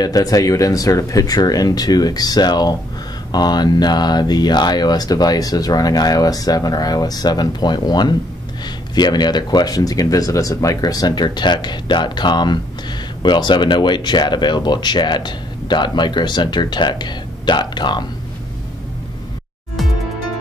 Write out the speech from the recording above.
That's how you would insert a picture into Excel on the iOS devices running iOS 7 or iOS 7.1. If you have any other questions, you can visit us at microcentertech.com. We also have a no-wait chat available at chat.microcentertech.com.